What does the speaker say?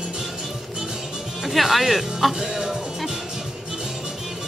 I can't eat it.